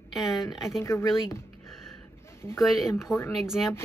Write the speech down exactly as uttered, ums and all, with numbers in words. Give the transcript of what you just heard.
And I think a really good important example.